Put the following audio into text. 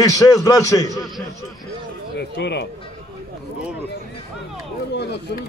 I 6 braće. Dobro.